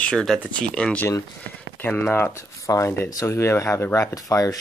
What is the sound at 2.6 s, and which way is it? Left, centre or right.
Speech, left.